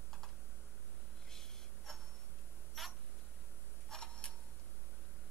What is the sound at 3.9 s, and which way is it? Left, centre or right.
Tick-tock, centre.